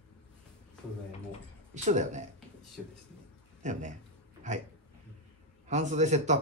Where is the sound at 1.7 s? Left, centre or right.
Right.